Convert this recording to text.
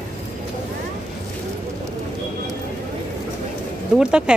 दूर तक।